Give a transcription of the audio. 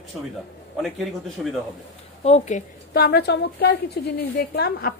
সুবিধা, অনেক ক্যারি করতে সুবিধা হবে। ওকে, তো আমরা চমৎকার কিছু জিনিস দেখলাম।